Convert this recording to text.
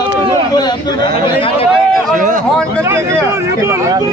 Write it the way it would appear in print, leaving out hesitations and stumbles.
Phone કરજે.